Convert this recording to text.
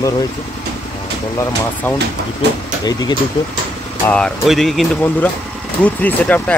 হয়েছে। দোল্লার মাস সাউন্ড দুটো, এইদিকে দুটো, আর ওইদিকে কিন্তু বন্ধুরা 2-3 সেট আপটা।